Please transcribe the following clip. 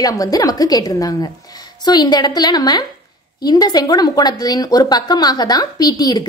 வந்து நமக்கு கேட்டிருந்தாங்க. ஸோ இந்த இடத்துல நம்ம இந்த செங்கோண முக்கோணத்தின் ஒரு பக்கமாக தான் பிடி இருக்கு.